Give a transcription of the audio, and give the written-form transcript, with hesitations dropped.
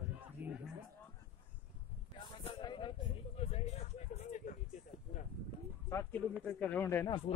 7 kilometre का round है ना पूरा।